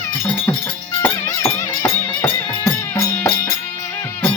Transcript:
(no speech)